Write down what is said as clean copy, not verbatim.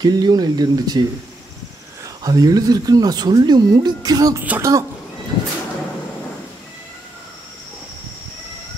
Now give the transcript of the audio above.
கில்யூன்னு எழுதியிருந்துச்சு. அது எழுதிருக்குன்னு நான் சொல்லி முடிக்கிறேன் சட்டனம்.